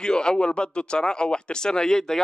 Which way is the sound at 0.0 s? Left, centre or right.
Centre.